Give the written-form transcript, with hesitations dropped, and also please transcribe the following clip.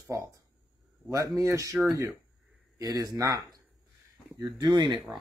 Fault. Let me assure you, it is not. You're doing it wrong.